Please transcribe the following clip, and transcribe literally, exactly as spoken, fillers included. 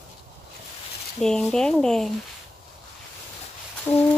แดงแดงแดง โอ้